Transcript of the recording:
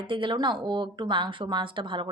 গেলেও না ও একটু মাংস মাছটা ভালো করে।